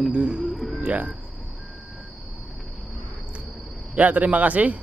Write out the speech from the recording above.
Ya. Ya, terima kasih.